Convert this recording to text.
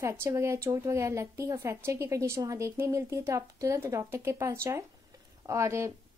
Fracture वगैरह, चोट वगैरह लगती है और फ्रैक्चर की कंडीशन वहाँ देखने मिलती है तो आप तुरंत डॉक्टर के पास जाएं और।